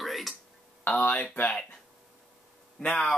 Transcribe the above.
Great. I bet. Now,